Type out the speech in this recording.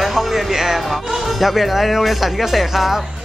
ห้องเรียนมีแอร์ครับ อยากเปลี่ยนอะไรในโรงเรียนสาธิตเกษตรครับ